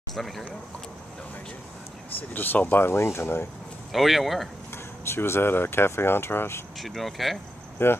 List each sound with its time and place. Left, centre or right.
0.1 s speech: centre
2.3 s speech: left
3.9 s speech: centre
5.0 s speech: left
6.8 s speech: centre
7.8 s speech: left